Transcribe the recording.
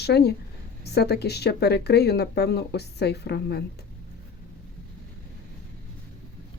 Кишені все-таки ще перекрию, напевно, ось цей фрагмент.